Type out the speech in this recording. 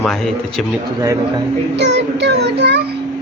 आहे ते चिमणी तुझं आहे ना काय?